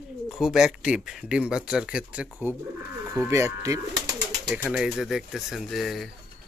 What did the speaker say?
খুব অ্যাক্টিভ, ডিম বাচ্চার ক্ষেত্রে খুবই অ্যাক্টিভ। এখানে এই যে দেখতেছেন যে।